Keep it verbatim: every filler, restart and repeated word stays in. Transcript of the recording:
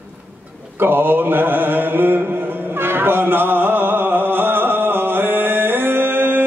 कौनैन बनाए।